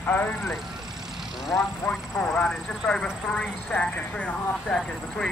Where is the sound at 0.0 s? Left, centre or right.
Left.